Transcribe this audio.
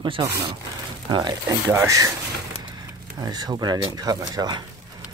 Myself now. Alright, thank gosh. I was hoping I didn't cut myself.